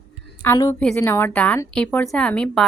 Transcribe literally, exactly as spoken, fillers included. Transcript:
আলু ভেজে নেওয়া ডান। এই পর্যায়ে আমি।